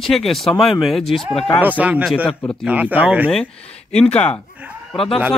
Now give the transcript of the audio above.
पीछे के समय में जिस प्रकार से इन चेतक प्रतियोगिताओं में इनका प्रदर्शन।